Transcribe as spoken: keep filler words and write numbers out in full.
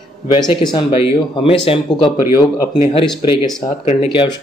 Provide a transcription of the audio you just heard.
वैसे किसान भाइयों, हमें शैम्पू का प्रयोग अपने हर स्प्रे के साथ करने की आवश्यकता।